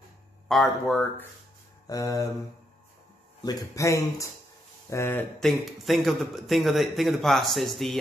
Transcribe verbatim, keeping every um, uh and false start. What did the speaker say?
artwork, um, liquid paint. Uh, think think of the think of the thing of the past is the.